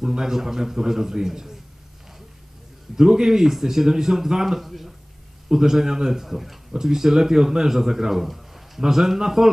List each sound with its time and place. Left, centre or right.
0.2 s speech: centre
3.0 s speech: centre
6.2 s speech: centre